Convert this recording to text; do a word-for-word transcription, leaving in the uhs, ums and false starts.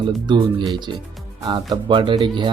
धुवून घ्यायचे. आता बटाटे घ्या.